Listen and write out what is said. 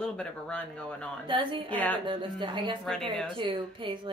Little bit of a run going on. Does he? Yeah. I haven't noticed it. I guess compared to Paisley.